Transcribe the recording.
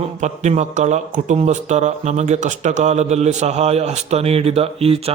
ಪತ್ನಿ ಮಕ್ಕಳ ಕುಟುಂಬಸ್ಥರ ನಮಗೆ ಕಷ್ಟಕಾಲದಲ್ಲಿ ಸಹಾಯ ಹಸ್ತ ನೀಡಿದ ಈ.